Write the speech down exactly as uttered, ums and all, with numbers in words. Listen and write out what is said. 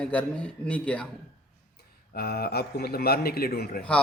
घर में नहीं गया हूँ। आ, आपको मतलब मारने के लिए ढूंढ रहे हैं? हाँ।